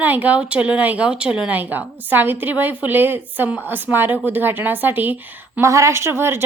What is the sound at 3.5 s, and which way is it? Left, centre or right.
A woman's voice, centre.